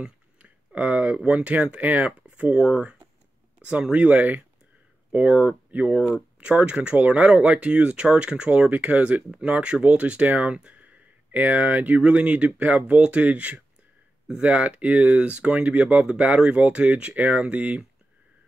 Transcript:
1/10 amp for some relay or your charge controller. And I don't like to use a charge controller because it knocks your voltage down, and you really need to have voltage that is going to be above the battery voltage and the